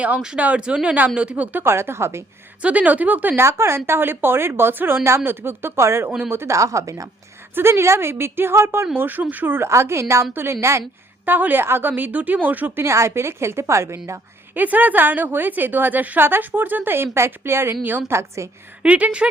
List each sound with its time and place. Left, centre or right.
0.0 s speech: centre
1.5 s a woman's voice: right
2.6 s a woman's voice: centre
3.4 s a woman's voice: right
6.6 s a woman's voice: right
7.5 s a woman's voice: right
9.6 s a woman's voice: right
11.3 s a woman's voice: right
12.8 s a woman's voice: right
14.5 s a woman's voice: right
18.1 s a woman's voice: right
18.8 s speech: centre